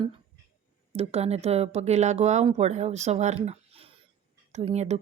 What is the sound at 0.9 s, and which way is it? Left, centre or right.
Speech, right.